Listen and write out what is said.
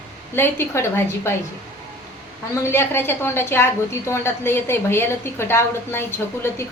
लय तिखट भाजी पाहिजे. आणि मग लेकराच्या तोंडाची आग होती, तोंडातलं येतंय, भैयाला तिखट आवडत नाही, छकूला तिखट.